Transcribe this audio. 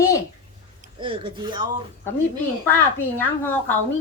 เออก็สิเอา ก็มีปิ้งปลาปิ้งหยังห่อเขาวมี